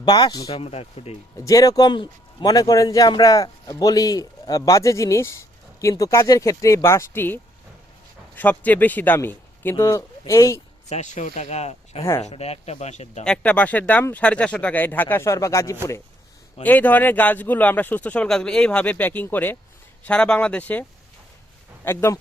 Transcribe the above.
বাঁশ মোটা মোটা খুঁটি। যেরকম মনে করেন যে আমরা বলি বাজে জিনিস, কিন্তু কাজের ক্ষেত্রে এই বাঁশটি সবচেয়ে বেশি দামি। কিন্তু এই 400 টাকা, 450 টাকা একটা বাঁশের দাম। একটা বাঁশের দাম 450 টাকা এই ঢাকা শহর বা গাজীপুরে। এই ধরনের গাছগুলো আমরা সুস্থ সবল গাছগুলো এইভাবে প্যাকিং করে সারা বাংলাদেশে একদম।